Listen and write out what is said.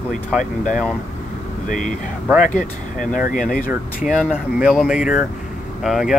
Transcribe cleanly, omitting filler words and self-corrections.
Tighten down the bracket, and there again, these are 10 millimeter.